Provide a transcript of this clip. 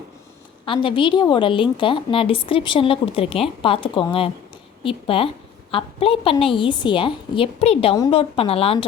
அந்த வீடியோவோட லிங்க்கை நான் டிஸ்கிரிப்ஷனில் கொடுத்துருக்கேன், பார்த்துக்கோங்க. இப்போ அப்ளை பண்ண ஈஸியை எப்படி டவுன்லோட் பண்ணலான்ற.